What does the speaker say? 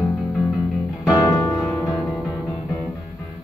(no speech)